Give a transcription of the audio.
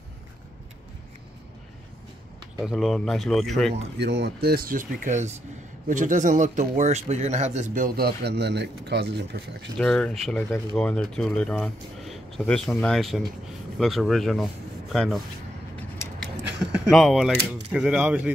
So that's a little nice little trick. You don't want this just because, which it doesn't look the worst, but you're gonna have this build up and then it causes imperfections. Dirt and shit like that could go in there too later on. So this one nice and looks original, kind of. No, well, like, because it obviously.